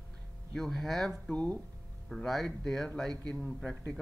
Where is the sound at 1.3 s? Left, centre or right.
Centre.